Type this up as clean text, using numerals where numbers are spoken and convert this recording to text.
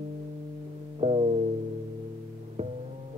(no speech)